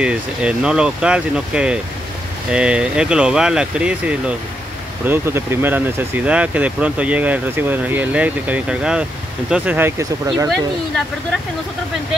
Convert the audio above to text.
No local, sino que es global la crisis, los productos de primera necesidad, que de pronto llega el recibo de energía eléctrica bien cargado, entonces hay que sufragar todo. Y bueno, y las verduras que nosotros vendemos.